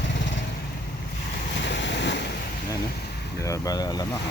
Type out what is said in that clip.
Yan, eh. Di ba alam.